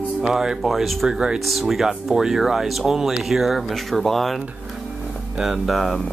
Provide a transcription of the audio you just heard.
Alright boys, Freegrites, we got 4 your eyes only here, Mr. Bond. And